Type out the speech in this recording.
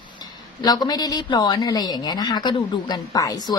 เราก็ไม่ได้รีบร้อนอะไรอย่างเงี้ยนะคะ ก็ดูดูกันไปส่วน